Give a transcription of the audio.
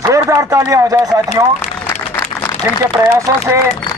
जोरदार तालियां हो जाए साथियों, जिनके प्रयासों से।